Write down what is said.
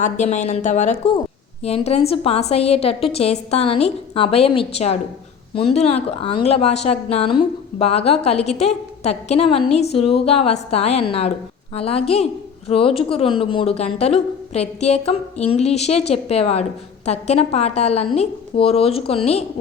సాధ్యమైనంతవరకు ఎంట్రన్సు పాసయ్యేటట్టు చేస్తానని అభయమిచ్చాడు. ముందు నాకు ఆంగ్ల భాషాజ్ఞానము బాగా కలిగితే తక్కినవన్నీ సులువుగా వస్తాయన్నాడు. అలాగే రోజుకు 2-3 గంటలు ప్రత్యేకం ఇంగ్లీషే చెప్పేవాడు. తక్కిన పాఠాలన్నీ ఓ రోజు కొన్ని.